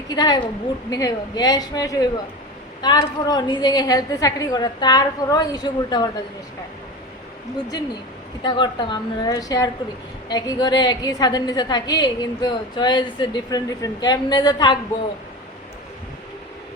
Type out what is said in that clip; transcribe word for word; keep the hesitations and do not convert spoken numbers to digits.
কিতা খাইব? বুট নি খাইব, গ্যাস ম্যাশ হইব। তারপরও নিজেকে হেলথে চাকরি করে, তারপরও এইসব উল্টা পাল্টা জিনিস খায়, বুঝছেন নি? কিতা করতাম, আপনারা শেয়ার করি। একই ঘরে একই ছাদের নিচে থাকি, কিন্তু choice different different, কেমনে যে থাকবো।